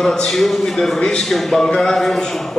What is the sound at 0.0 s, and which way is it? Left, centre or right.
Speech, centre.